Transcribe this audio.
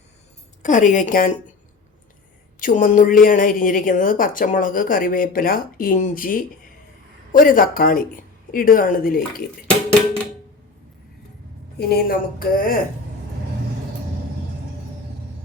കറി വയ്ക്കാൻ ചുമന്നുള്ളിയാണ് അരിഞ്ഞിരിക്കുന്നത്. പച്ചമുളക്, കറിവേപ്പില, ഇഞ്ചി, ഒരു തക്കാളി ഇടുകയാണ് ഇതിലേക്ക്. ഇനി നമുക്ക്